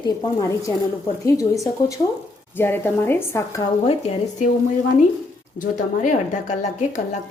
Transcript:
તે પણ મારી ચેનલ ઉપરથી જોઈ શકો છો. જ્યારે તમારે શાક ખાવું હોય ત્યારે જ સેવ ઉમેરવાની. જો તમારે અડધા કલાક કે કલાક.